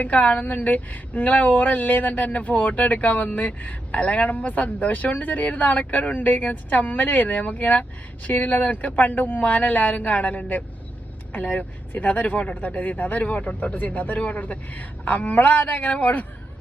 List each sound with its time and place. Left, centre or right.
0.0 s speech: left
8.3 s speech: left